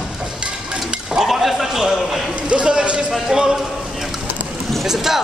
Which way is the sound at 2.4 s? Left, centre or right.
Centre.